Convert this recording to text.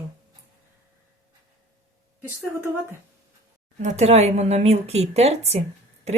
Пішли готувати. Натираємо на мілкій терці.